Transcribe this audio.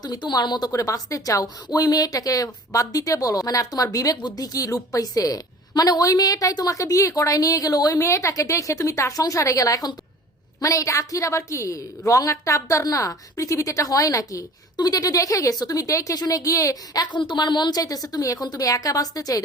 তুমি তোমার মতো করে বাঁচতে চাও, ওই মেয়েটাকে বাদ দিতে বলো। মানে আর তোমার বিবেক বুদ্ধি কি লুপ পাইছে? মানে ওই মেয়েটাই তোমাকে বিয়ে করায় নিয়ে গেল, ওই মেয়েটাকে দেখে তুমি তার সংসারে গেলা। এখন মানে এটা আখির আবার কি রং একটা আবদার না? পৃথিবীতে এটা হয় নাকি? তুমি তো এটা দেখে গেছো, তুমি দেখে শুনে গিয়ে এখন তোমার মন চাইতেছে তুমি এখন তুমি একা বাঁচতে চাই।